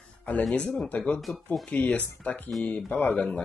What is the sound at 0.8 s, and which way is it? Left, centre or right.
Speech, left.